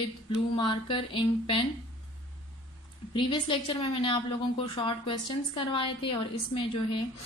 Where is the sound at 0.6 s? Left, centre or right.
Centre.